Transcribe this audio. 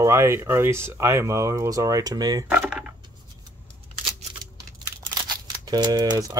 Alright, or at least IMO, it was alright to me. Because I